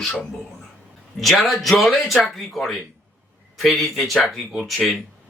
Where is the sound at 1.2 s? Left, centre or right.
Centre.